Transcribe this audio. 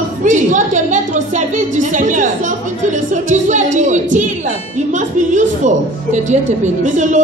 Tu dois te mettre au service du And put Seigneur. yourself into the service of Tu dois être the Lord. utile. You must be useful. Que Dieu te bénisse. May the Lord